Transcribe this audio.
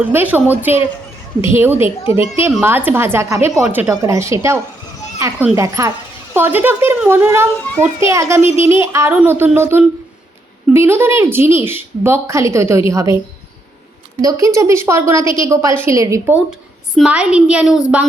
বসবে, সমুদ্রের ঢেউ দেখতে দেখতে মাছ ভাজা খাবে পর্যটকরা, সেটাও এখন দেখার। পর্যটকদের মনোরম করতে আগামী দিনে আরও নতুন নতুন বিনোদনের জিনিস বকখালিতে তৈরি হবে। দক্ষিণ 24 পরগনা থেকে Gopal শীলের report, smile India news Bangla.